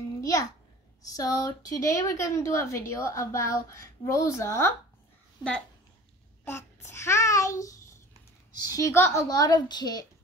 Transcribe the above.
Yeah, so today we're gonna do a video about Roza. That's hi. She got a lot of